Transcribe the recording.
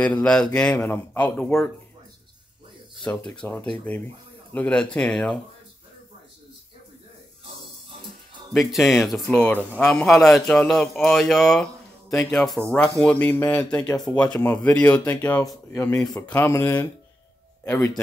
The last game, and I'm out to work. Celtics all day, baby. Look at that 10, y'all. Big tens of Florida. I'm holla at y'all. Love all y'all. Thank y'all for rocking with me, man. Thank y'all for watching my video. Thank y'all, you know what I mean, for commenting. Everything.